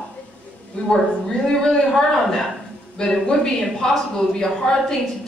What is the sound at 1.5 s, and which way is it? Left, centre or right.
A woman's voice, centre.